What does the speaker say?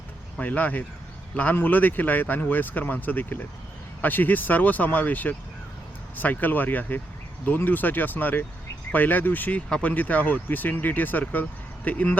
महिला आहेत, लहान मुलं देखील आहेत आणि वयस्कर माणसं देखील आहेत. अशी ही सर्वसमावेशक सायकलवारी आहे. 2 दिवसाची असणार आहे. पहिल्या दिवशी आपण जिथे आहोत PCNDT circle ते इंदा.